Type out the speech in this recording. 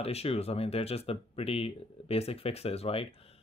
Issues. I mean, they're just the pretty basic fixes, right?